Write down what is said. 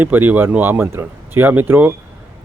પરિવારનું આમંત્રણ. જી હા મિત્રો.